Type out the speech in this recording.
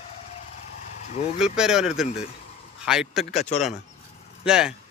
Google പേ അവന്റെ അടുത്തുണ്ട്. Hi tech കച്ചവടമാണ് അല്ലേ?